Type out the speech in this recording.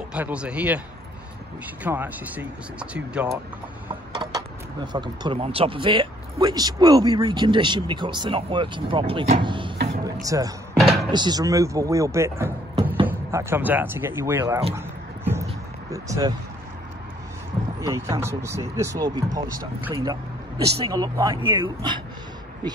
Pedals are here, which you can't actually see because it's too dark. I don't know if I can put them on top of here, which will be reconditioned because they're not working properly. But this is removable wheel bit. That comes out to get your wheel out. But yeah, you can sort of see it. This will all be polished up and cleaned up. This thing will look like new. You